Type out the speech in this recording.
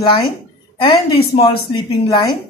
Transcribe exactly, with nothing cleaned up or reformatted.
Line and a small sleeping line.